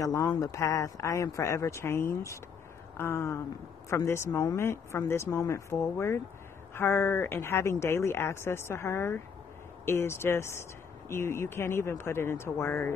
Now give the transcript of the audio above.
Along the path, I am forever changed from this moment forward. Her and having daily access to her is just, you can't even put it into words.